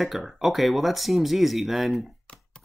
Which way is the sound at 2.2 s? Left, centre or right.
Left.